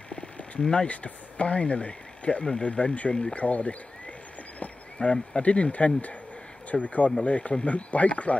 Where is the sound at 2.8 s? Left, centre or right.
Left.